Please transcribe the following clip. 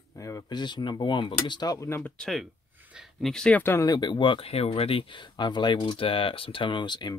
We have a position number 1, but we'll start with number 2. And you can see I've done a little bit of work here already. I've labelled some terminals in